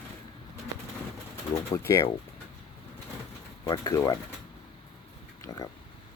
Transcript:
หลวงพ่อแก้ว วัดเครือวัน นะครับ